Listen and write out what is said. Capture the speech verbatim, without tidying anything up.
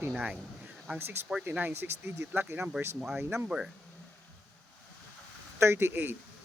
Nine. Ang six forty-nine, six-digit lucky numbers mo ay number thirty-eight,